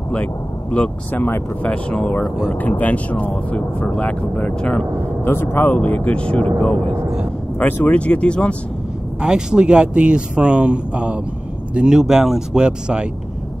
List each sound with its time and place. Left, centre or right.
0.1 s speech: left
1.1 s speech: left
1.7 s speech: left
5.2 s speech: left
5.8 s speech: left
7.5 s speech: left
7.9 s speech: left
9.2 s speech: centre